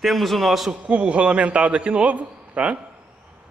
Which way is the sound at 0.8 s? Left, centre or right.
Right.